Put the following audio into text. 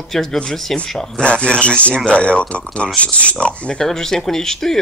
Ферзь бьет g7 шах. Да, ферзь g7, да, я вот только тоже сейчас считал. И на король g7, конь e4.